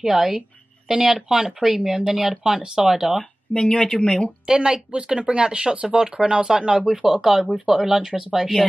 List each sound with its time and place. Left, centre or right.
0.0 s speech: centre
2.9 s speech: centre
3.5 s speech: left
4.5 s speech: right
8.1 s speech: right